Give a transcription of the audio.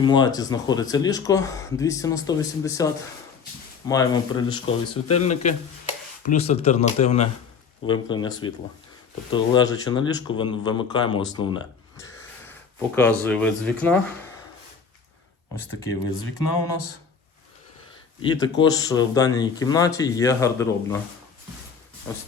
Кімнаті знаходиться ліжко 200 на 180. Маємо приліжкові світильники, плюс альтернативне вимкнення світла. Тобто, лежачи на ліжку, вимикаємо основне. Показую вид з вікна. Ось такий вид з вікна у нас. І також в даній кімнаті є гардеробна. Ось.